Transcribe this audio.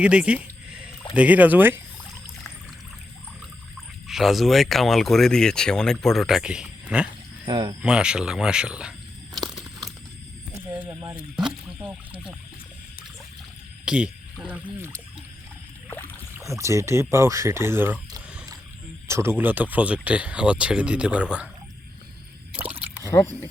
দেখি দেখি দেখি রাজু ভাই, রাজু ভাই কামাল করে দিয়েছে, অনেক বড় টাকি না? হ্যাঁ। মাশাল্লাহ মাশাল্লাহ। কি যেটাই পাও সেটাই ধরো, ছোটগুলো তো প্রজেক্টে আবার ছেড়ে দিতে পারবা। সব।